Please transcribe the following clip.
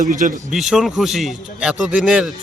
ভীষণ খুশি, এতদিনের।